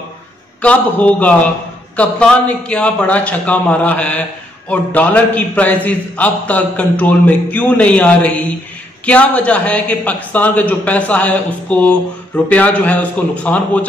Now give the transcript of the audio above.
कब होगा, कप्तान ने क्या बड़ा छक्का मारा है और डॉलर की प्राइसेस अब तक कंट्रोल में क्यों नहीं आ रही, क्या वजह है कि पाकिस्तान का जो पैसा है उसको, रुपया जो है उसको नुकसान पहुंचा।